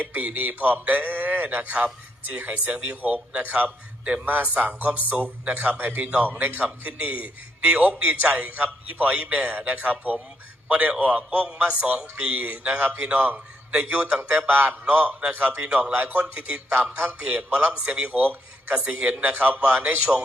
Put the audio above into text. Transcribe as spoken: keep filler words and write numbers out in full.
ปีนี้พร้อมเด้อนะครับ ที่ให้เสียงวีหกนะครับได้มาสร้างความสุขนะครับ ให้พี่น้องในค่ำคืนนี้ ดีอกดีใจครับอีพ่ออีแม่นะครับ ผมบ่ได้ออกวงมาสองปีนะครับ พี่น้องได้อยู่ตั้งแต่บ้านเนาะนะครับ พี่น้องหลายคนที่ติดตามทางเพจหมอลำเสียงวีหกก็สิเห็นนะครับว่าในช่วง